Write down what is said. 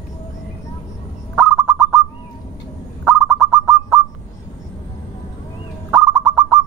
(no speech)